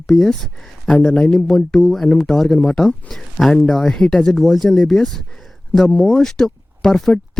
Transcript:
PS and 19.2 Nm torque అనమాట. And it has a dual channel ABS. The most perfect.